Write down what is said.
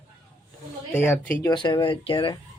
તૈયાર થઈ ગયો છે હવે અત્યારે.